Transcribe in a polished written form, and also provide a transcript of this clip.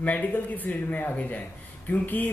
Medical की field में आगे जाएं, क्योंकि।